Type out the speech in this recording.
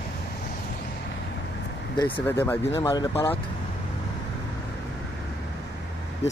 De aici se vede mai bine Marele Palat.